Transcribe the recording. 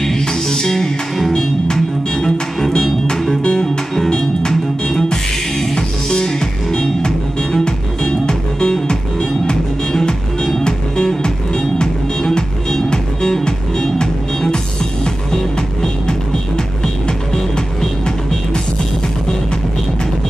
(no speech)